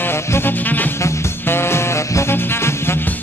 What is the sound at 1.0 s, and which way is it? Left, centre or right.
Music, left.